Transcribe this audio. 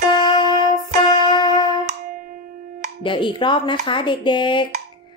ฟาฟา เดี๋ยวอีกรอบนะคะเด็กๆ